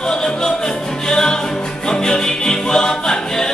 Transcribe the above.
De bloques cumbiera, con violín y huapanguera.